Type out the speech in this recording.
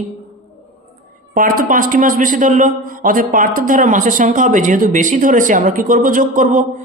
পার্থ 5টি মাছ বেশি ধরলো, অতএব পার্থ ধরা মাছের সংখ্যা হবে, যেহেতু বেশি ধরেছে আমরা কি করব, যোগ করব।